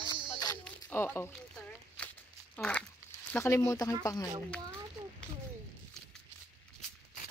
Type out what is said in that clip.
Pag ano, Oo. Pag winter. Oo. Nakalimutan ko yung pangalan. Water tree.